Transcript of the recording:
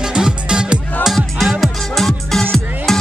I have like 20 different strings.